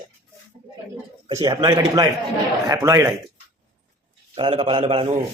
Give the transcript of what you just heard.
कशी, हॅप्लॉइड का diploid? Haploid आहेत. कळालं का? पळालं बाळानो?